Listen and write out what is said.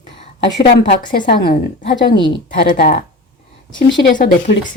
아슈람 밖 세상은 사정이 다르다. 침실에서 넷플릭스.